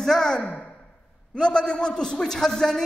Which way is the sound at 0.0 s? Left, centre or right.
Centre.